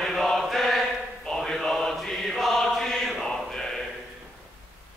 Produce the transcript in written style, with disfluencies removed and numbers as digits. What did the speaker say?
Log day, folly log, log, log day.